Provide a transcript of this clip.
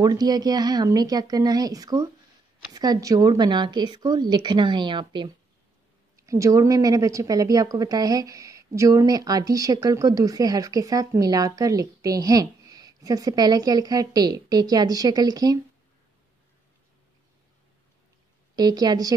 जोड़ दिया गया है, हमने क्या करना है, इसको इसका जोड़ बना के इसको लिखना है। यहाँ पे जोड़ में मैंने बच्चों पहले भी आपको बताया है, जोड़ में आधी शक्ल को दूसरे हर्फ के साथ मिलाकर लिखते हैं। सबसे पहले क्या लिखा है, टे। टे की आधी शक्ल लिखें, टे की आधी शक्ल।